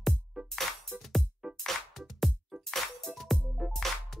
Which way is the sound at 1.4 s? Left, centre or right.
Centre.